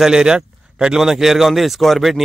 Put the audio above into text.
Area title మొత్తం క్లియర్గా ఉంది. Square bit.